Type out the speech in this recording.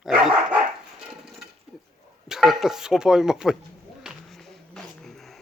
Ha, git. Sopayı mopayı.